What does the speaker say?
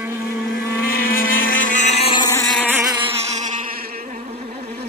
(no speech)